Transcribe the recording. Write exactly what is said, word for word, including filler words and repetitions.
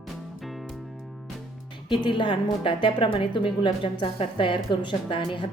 किती लहान मोठा त्याप्रमाणे तुम्ही गुलाबजामचा आकार तयार करू शकता आणि.